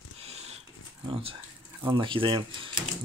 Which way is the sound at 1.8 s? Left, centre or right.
Centre.